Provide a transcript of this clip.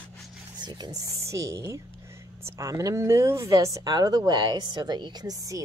So you can see. So I'm going to move this out of the way so that you can see